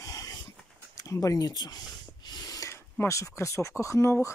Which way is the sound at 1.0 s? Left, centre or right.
Left.